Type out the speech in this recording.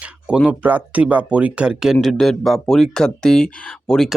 কোনো প্রার্থী বা পরীক্ষার ক্যান্ডিডেট বা পরীক্ষার্থী পরীক্ষা।